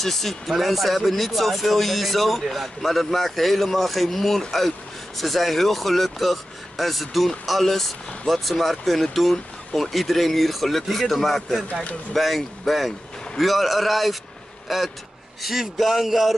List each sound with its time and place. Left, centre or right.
0.0 s speech: centre